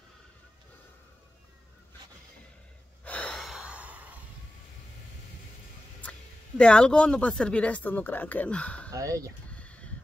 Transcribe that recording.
De algo nos va a servir esto, no crean que no. A ella.